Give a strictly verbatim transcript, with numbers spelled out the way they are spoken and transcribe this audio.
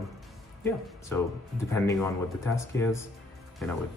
Yeah, so depending on what the task is, you know,